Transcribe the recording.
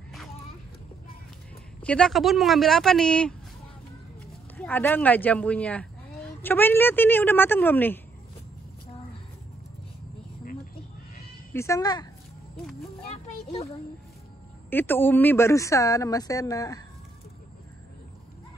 Kita kebun mau ngambil apa nih? Ada nggak jambunya? Coba ini lihat, ini udah matang belum nih? Bisa nggak? Apa itu? Itu Umi barusan sama Sena.